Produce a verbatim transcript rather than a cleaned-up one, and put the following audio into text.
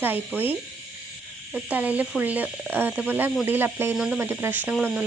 ആയിപ്പോയി. തലയിൽ ഫുള്ള് അതുപോലെ മുടിയിൽ അപ്ലൈ ചെയ്യുന്നതുകൊണ്ട് മറ്റു പ്രശ്നങ്ങളൊന്നുമില്ല.